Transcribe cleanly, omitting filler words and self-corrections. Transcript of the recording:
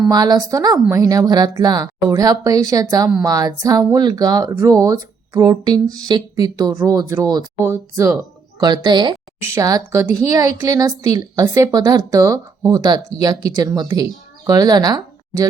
माल असतो ना महिन्याभरातला, तेवढ्या पैशाचा माझा मुलगा रोज प्रोटीन शेक पितो, रोज रोज रोज. कळतंय? आयुष्यात कधीही ऐकले नसतील असे पदार्थ होतात या किचनमध्ये, कळलं ना?